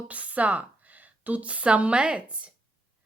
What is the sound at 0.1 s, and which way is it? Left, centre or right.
A woman's voice, right.